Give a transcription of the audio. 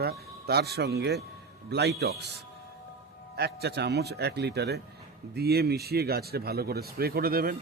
তার সঙ্গে ব্লাইটক্স 1 চা চামচ 1 লিটারে দিয়ে মিশিয়ে গাছটা ভালো করে স্প্রে করে দেবেন।